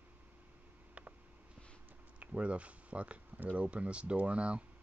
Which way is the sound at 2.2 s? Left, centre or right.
Right.